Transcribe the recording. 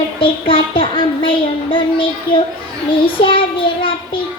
കൊട്ടിക്കാട്ട് അമ്മയുണ്ടുണ്ണിക്കു മീശ വിറപ്പി.